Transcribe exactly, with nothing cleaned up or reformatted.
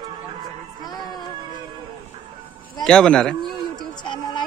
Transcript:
क्या बना रहे हैं? New YouTube channel.